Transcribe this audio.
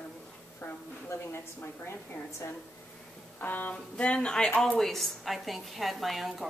from living next to my grandparents. And then I always, I think, had my own garden.